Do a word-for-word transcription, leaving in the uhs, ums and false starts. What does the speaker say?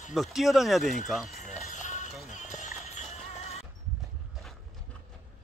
막 뛰어다녀야 되니까. 네. 그럼요.